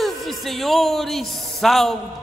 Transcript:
E senhores,